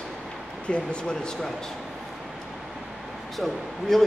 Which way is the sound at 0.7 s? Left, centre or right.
Centre.